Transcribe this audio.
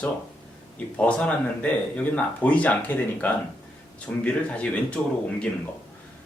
이 벗어났는데 여기는 보이지 않게 되니까 좀비를 다시 왼쪽으로 옮기는 거.